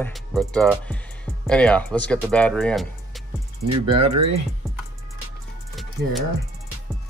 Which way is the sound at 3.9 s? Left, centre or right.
Centre.